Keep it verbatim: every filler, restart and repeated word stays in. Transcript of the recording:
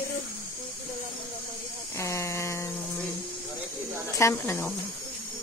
And ten milliliters.